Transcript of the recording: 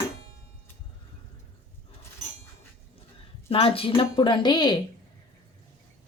నా చిన్నప్పుడు అండి.